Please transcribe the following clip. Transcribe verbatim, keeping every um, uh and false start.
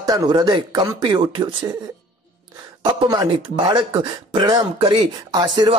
માતાનું હૃદય કંપી ઉઠ્યું છે. અપમાનિત બાળક પ્રણામ કરી આશીર્વાદ.